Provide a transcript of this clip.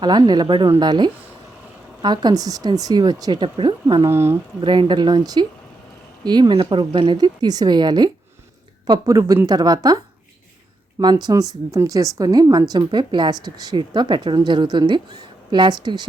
అలా నిలబడి ఉండాలి. ఆ కన్సిస్టెన్సీ వచ్చేటప్పుడు మనం గ్రైండర్లోంచి ఈ మినపరుబ్బు అనేది తీసివేయాలి. పప్పు రుబ్బిన తర్వాత మంచం సిద్ధం చేసుకొని మంచంపై ప్లాస్టిక్ షీట్తో పెట్టడం జరుగుతుంది. ప్లాస్టిక్.